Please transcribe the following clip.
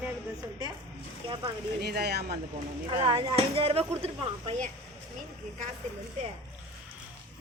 சொல்லிட்டு கேட்பாங்கடி. நீ தான் ஏமாந்து போகணும், நீ தான். அதான் 5000 ரூபாய் கொடுத்துட்டு போனான் பையன், மீனுக்கு காசு இல்லைன்ட்டு.